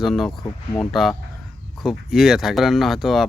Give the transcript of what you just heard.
জন্য খুব মনটা খুব ইয়ে থাকে। হয়তো।